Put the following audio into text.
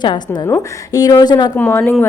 చేస్తున్నాను. ఈరోజు నాకు మార్నింగ్.